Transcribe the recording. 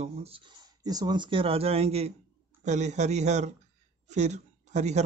वंश। इस वंश के राजा आएंगे पहले हरिहर, फिर हरिहर।